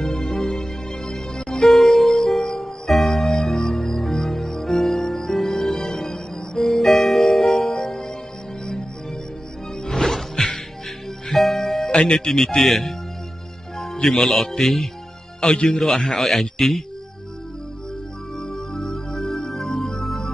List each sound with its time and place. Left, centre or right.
0.0 s music: centre
5.6 s music: centre
9.8 s music: centre
11.3 s music: centre
11.9 s music: left
12.5 s a man's voice: centre
14.2 s a man's voice: centre
15.4 s a man's voice: left
16.1 s a man's voice: centre
18.7 s music: centre
20.0 s music: centre